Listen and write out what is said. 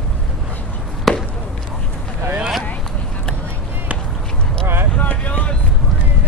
All right.